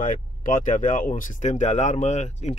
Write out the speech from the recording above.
Mai poate avea un sistem de alarmă.